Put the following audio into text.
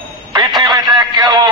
পৃথিবীতে কেউ।